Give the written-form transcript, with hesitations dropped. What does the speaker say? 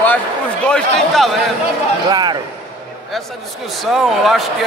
Eu acho que os dois têm talento. Claro. Essa discussão, eu acho que